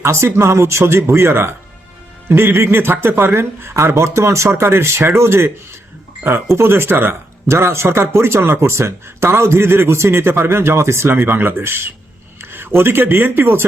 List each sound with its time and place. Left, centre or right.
0.0 s speech: right